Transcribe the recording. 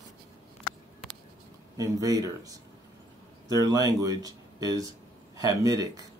Invaders. Their language is Hamitic.